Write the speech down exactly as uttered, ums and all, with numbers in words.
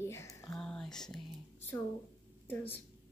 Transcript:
Oh, I see. So there's.